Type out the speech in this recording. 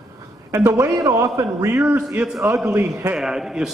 And the way it often rears its ugly head is